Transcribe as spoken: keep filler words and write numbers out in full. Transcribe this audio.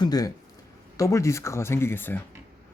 근데 더블 디스크가 생기겠어요.